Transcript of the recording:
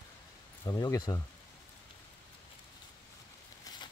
그다음에 여기서.